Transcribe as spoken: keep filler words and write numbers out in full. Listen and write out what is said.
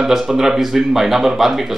दस पंद्रह बीस दिन, महीना भर बाद भी कर।